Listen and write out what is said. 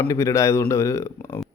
Period ആയതുകൊണ്ട് അവർ.